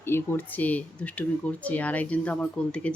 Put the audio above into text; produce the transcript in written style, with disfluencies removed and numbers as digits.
ইয়ে করছে, দুষ্টুমি করছে, আর একজন তো আমার কোল থেকে।